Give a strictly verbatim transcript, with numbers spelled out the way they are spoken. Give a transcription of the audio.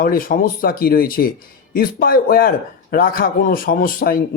তাহলে সমস্যা কী রয়েছে? স্পাইওয়্যার রাখা কোনো সমস্যাই।